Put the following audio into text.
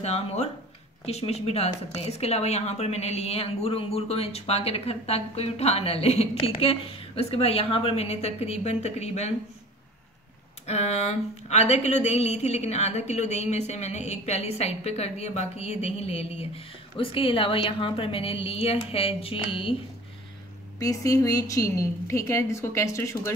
बादाम और किशमिश भी डाल सकते हैं। इसके अलावा यहाँ पर मैंने लिए हैं अंगूर। अंगूर को मैंने छुपा के रखा ताकि कोई उठा ना ले, ठीक है। उसके बाद यहाँ पर मैंने तकरीबन आधा किलो दही ली थी, लेकिन आधा किलो दही में से मैंने एक प्याली साइड पे कर दिया, बाकी ये दही ले ली है। उसके अलावा यहाँ पर मैंने लिया है जी पीसी हुई चीनी, ठीक है, जिसको कैस्टर शुगर।